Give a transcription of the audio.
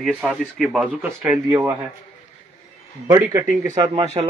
ये साथ इसके बाजू का स्टाइल दिया हुआ है, बड़ी कटिंग के साथ माशाल्लाह।